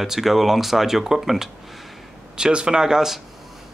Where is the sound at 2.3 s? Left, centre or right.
Right.